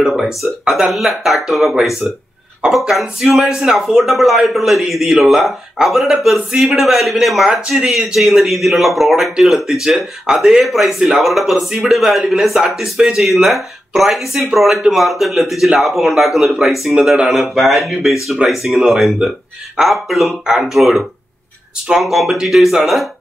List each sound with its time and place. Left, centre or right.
0.0 s speech: centre